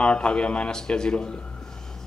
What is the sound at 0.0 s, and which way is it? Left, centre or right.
Speech, left.